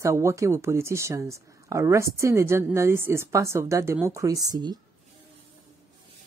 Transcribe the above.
Are working with politicians. Arresting a journalist is part of that democracy.